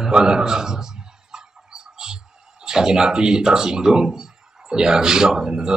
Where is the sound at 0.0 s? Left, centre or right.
Centre.